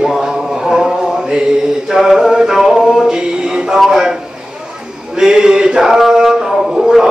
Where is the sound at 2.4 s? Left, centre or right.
Centre.